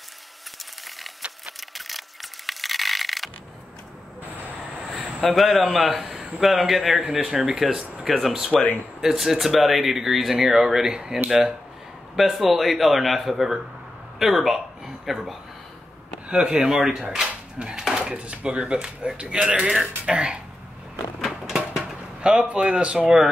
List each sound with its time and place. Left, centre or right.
1.6 s mechanisms: centre
4.7 s a sound: centre
6.4 s speech: centre
16.3 s speech: centre
21.5 s a sound: centre
22.2 s speech: centre